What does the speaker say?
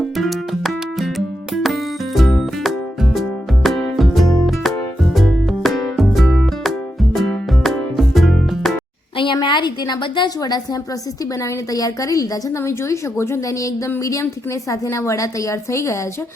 અહીંયા મેં આ રીતેના બધા જ વડા સેમ પ્રોસેસથી બનાવીને તૈયાર કરી લીધા છે. તમે જોઈ શકો છો, તેની એકદમ મીડિયમ થિકનેસ સાથેના વડા તૈયાર થઈ ગયા છે.